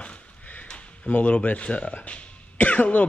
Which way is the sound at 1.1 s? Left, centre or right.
Left.